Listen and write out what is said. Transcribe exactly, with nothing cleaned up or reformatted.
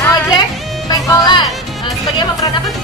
Ojek Pengkolan. Eh, sebagai apa, peran apa?